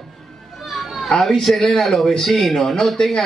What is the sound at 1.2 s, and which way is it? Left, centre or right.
A man's voice, centre.